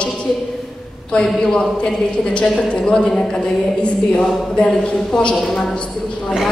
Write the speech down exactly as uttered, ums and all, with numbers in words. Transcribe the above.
To je bilo te dve hiljade četvrte godine kada je izbio veliki požar u manastiru Hilandaru.